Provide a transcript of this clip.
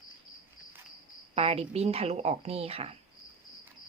ปลายริบบิ้นทะลุออกนี่ค่ะ